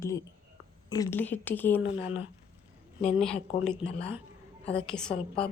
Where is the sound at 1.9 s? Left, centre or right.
Left.